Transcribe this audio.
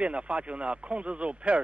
边的发球呢，控制住佩尔。